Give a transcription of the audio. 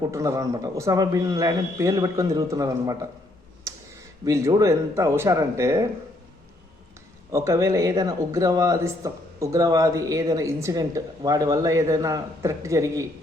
అనుకుంటున్నారు అనమాట. Osama bin Laden పేర్లు పెట్టుకొని తిరుగుతున్నారు అనమాట. వీళ్ళు చూడు ఎంత హుషారంటే, ఒకవేళ ఏదైనా ఉగ్రవాది ఏదైనా ఇన్సిడెంట్ వాడి వల్ల ఏదైనా థ్రెట్ జరిగి